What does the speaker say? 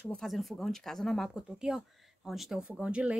Eu vou fazer no fogão de casa normal, porque eu tô aqui, ó, onde tem um fogão de lenha.